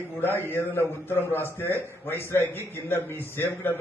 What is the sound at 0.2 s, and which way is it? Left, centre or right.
A man's voice, left.